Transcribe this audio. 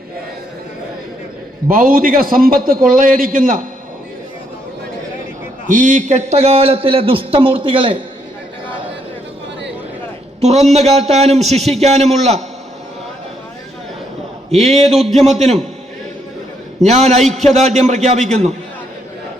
ഭൗതിക സമ്പത്ത് കൊള്ളയടിക്കുന്ന ഈ കെട്ടകാലത്തിലെ ദുഷ്ടമൂർത്തികളെ തുറന്നു കാട്ടാനും ശിക്ഷിക്കാനുമുള്ള ഏതുദ്യമത്തിനും ഞാൻ ഐക്യദാർഢ്യം പ്രഖ്യാപിക്കുന്നു.